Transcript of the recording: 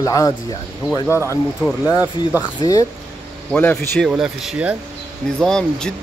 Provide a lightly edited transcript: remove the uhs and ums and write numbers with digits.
العادي، يعني هو عبارة عن موتور لا في ضخ زيت ولا في شيء ولا في شيء، نظام جدا.